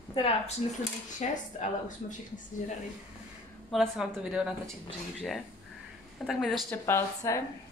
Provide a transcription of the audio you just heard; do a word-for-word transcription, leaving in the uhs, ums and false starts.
Teda přinesli mi jich šest, ale už jsme všechny sežrali. Mohla jsem vám to video natočit dřív, že? No tak mi držte palce.